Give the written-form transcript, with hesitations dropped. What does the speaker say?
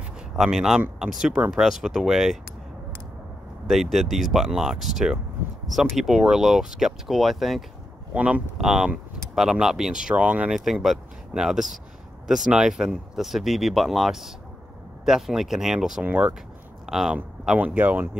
I mean, I'm super impressed with the way they did these button locks too. Some people were a little skeptical, I think, on them, but I'm not being strong or anything. But now this knife and the Civivi button locks definitely can handle some work. I wouldn't go and, you